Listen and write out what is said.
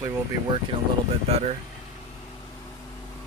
Will be working a little bit better.